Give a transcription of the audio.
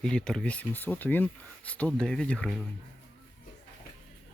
Літр 800, він 109 гривень.